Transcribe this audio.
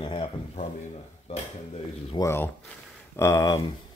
To happen probably in about 10 days as well.